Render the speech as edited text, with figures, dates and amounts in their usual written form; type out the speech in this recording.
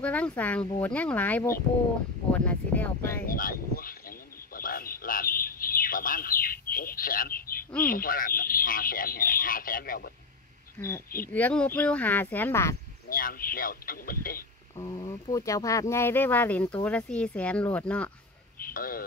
กำลังสร้างโบสถ์ยังหลายบ่ปู่ โบสถ์น่ะสิแล้วไป หลายอยู่ อย่างนั้นประมาณล้าน ประมาณ 600,000 บ่พอล้านน่ะ 500,000 เนี่ย 500,000 แล้วเบิด เหลืองบอยู่ 500,000 บาท แม่น แล้วทั้งเบิดเด้ อ๋อ ผู้เจ้าภาพใหญ่ได้ว่าเหรียญตัวละ 400,000 โลดเนาะ เอ